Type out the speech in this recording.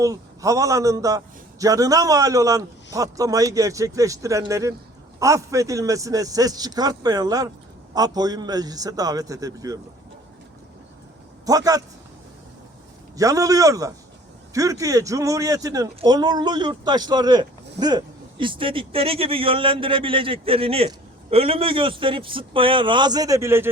Havalanında canına mal olan patlamayı gerçekleştirenlerin affedilmesine ses çıkartmayanlar APO'yu meclise davet edebiliyorlar. Fakat yanılıyorlar. Türkiye Cumhuriyeti'nin onurlu yurttaşlarını istedikleri gibi yönlendirebileceklerini, ölümü gösterip sıtmaya razı edebileceklerini.